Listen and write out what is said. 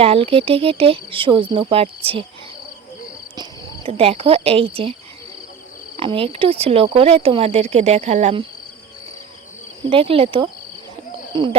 ডাল কেটে কেটে সজনো পাড়ছে। তো দেখো, এই যে আমি একটু স্লো করে তোমাদেরকে দেখালাম, দেখলে তো।